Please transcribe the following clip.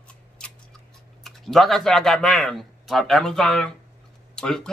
Like I said, I got mine off Amazon. It's